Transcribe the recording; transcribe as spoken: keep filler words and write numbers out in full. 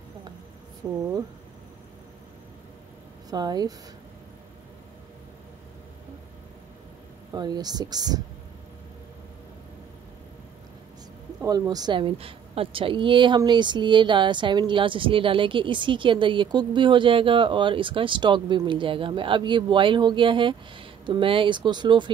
Four, five और ये six, almost seven. अच्छा, ये हमने इसलिए सेवन गिलास इसलिए डाला है कि इसी के अंदर ये कुक भी हो जाएगा और इसका स्टॉक भी मिल जाएगा हमें। अब ये बॉयल हो गया है तो मैं इसको स्लो।